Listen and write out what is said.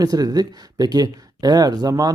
Metre dedik. Peki eğer zaman